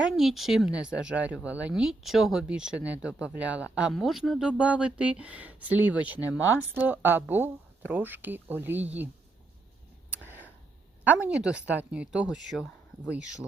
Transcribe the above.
Я нічим не зажарювала, нічого більше не додавала, а можна додати сливочне масло або трошки олії. А мені достатньо і того, що вийшло.